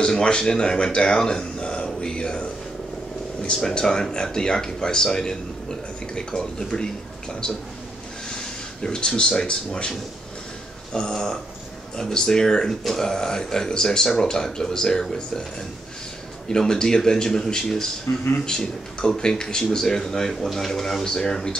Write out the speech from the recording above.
Was in Washington. I went down and we spent time at the Occupy site in what I think they call it Liberty Plaza. There were two sites in Washington. I was there, and I was there several times. I was there with, and you know Medea Benjamin, who she is? Mm-hmm. She, Code Pink. She was there one night when I was there, and we